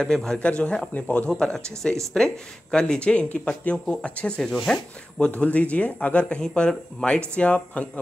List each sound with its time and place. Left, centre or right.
0.0 s speech: centre
1.3 s speech: centre
5.2 s speech: left